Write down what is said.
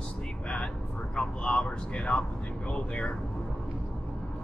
Sleep at for a couple hours, get up, and then go there.